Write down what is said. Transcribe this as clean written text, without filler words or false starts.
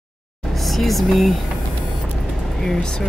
Excuse me. You're sort